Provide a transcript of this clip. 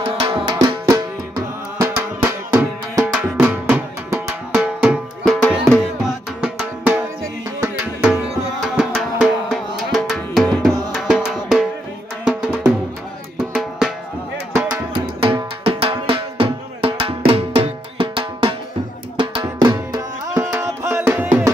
(no speech)